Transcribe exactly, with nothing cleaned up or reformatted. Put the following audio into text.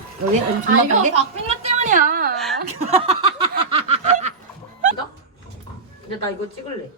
왜? 존나 아, 이거 빨개? 박빛나 때문이야. 근데 나 이거 찍을래.